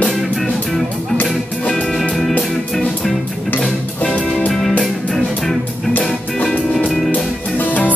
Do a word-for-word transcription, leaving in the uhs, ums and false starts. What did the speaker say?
(no speech)